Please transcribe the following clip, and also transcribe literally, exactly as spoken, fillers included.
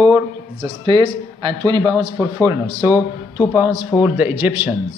The space and twenty pounds for foreigners, so two pounds for the Egyptians.